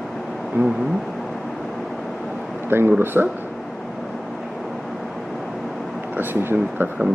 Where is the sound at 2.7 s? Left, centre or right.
Right.